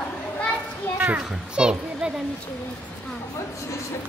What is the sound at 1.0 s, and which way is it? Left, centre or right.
Children playing, right.